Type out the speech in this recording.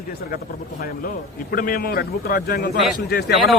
చేశారు గత ప్రభుత్వ హయాంలో. ఇప్పుడు మేము రెడ్ బుక్ రాజ్యాంగంతో అరెస్టులు చేస్తే ఎవరిని